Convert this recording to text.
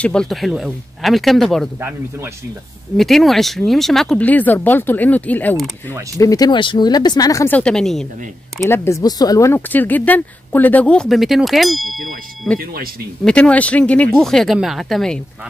بالطو حلو قوي، عامل كام ده برضو؟ ده عامل 220 ده. 220 يمشي معاكم بليزر بالطو لأنه تقيل قوي. 220. ب 220 ويلبس معانا 85. تمام. يلبس، بصوا ألوانه كتير جدا. كل ده جوخ ب 200 وكام؟ 220. 220. 220 جنيه جوخ يا جماعة. تمام. مع.